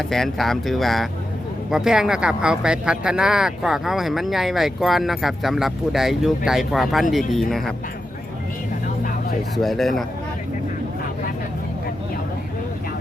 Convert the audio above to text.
130,000ถือว่า บ่แพงนะครับ เอาไปพัฒนาคอกเขาให้มันใหญ่ไว้ก่อนนะครับสำหรับผู้ใดอยู่ไกลพอพันธุ์ดีๆนะครับ สวยๆเลยเนาะ